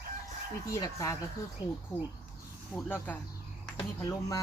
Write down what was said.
วิธีรักษาก็คือขูดขูดขูดแล้วก็มีพัดลมมา